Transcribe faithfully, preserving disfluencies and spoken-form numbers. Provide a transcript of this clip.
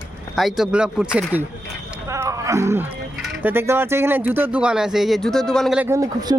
এই তো ব্লগ করছে আর কি। তো দেখতে পাচ্ছ এখানে জুতোর দোকান আছে, এই যে জুতোর দোকানগুলো কিন্তু খুব সুন্দর।